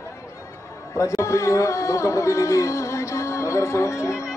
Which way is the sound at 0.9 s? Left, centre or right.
Left.